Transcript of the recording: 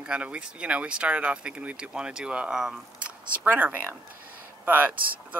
Kind of, we started off thinking we'd want to do a Sprinter van, but